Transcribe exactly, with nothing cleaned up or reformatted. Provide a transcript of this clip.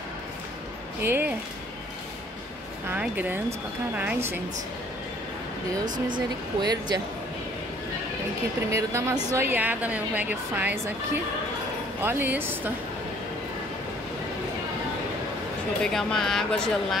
E... Ai, grande pra caralho, gente. Deus misericórdia. Tem que primeiro dar uma zoiada mesmo como é que faz aqui. Olha isso. Deixa eu pegar uma água gelada.